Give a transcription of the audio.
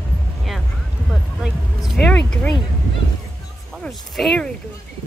Yeah, but like it's very green. Water's very green.